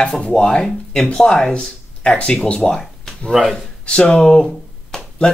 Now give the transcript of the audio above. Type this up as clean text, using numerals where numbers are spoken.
F of y implies x equals y. Right. So let's